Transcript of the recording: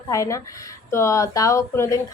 খায় না, তো তাও কোনোদিন।